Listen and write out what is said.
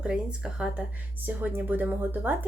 Українська хата. Сьогодні будемо готувати